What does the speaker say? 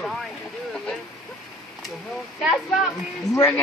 That's what we Bring.